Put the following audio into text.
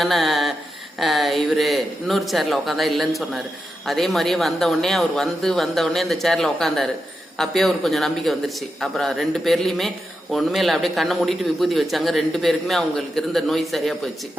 இவர் இன்னொரு சேர்ல உட்காந்தா இல்லைன்னு சொன்னார். அதே மாதிரியே வந்த உடனே அவர் வந்த உடனே அந்த சேர்ல உட்காந்தாரு. அப்பயே அவருக்கு கொஞ்சம் நம்பிக்கை வந்துருச்சு. அப்புறம் ரெண்டு பேர்லயுமே ஒண்ணுமே இல்லை, அப்படியே கண்ணை மூடிட்டு விபூதி வச்சாங்க. ரெண்டு பேருக்குமே அவங்களுக்கு இருந்த நோய் சரியா போச்சு.